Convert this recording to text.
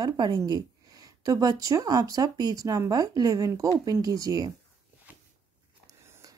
पढ़ेंगे। तो बच्चों, आप सब पेज नंबर 11 को ओपन कीजिए।